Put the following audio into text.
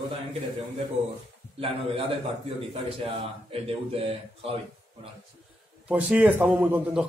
También que te pregunte por la novedad del partido, quizá que sea el debut de Javi Morales. Pues sí, estamos muy contentos.